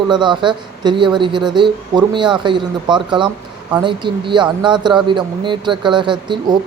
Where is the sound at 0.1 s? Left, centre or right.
Centre.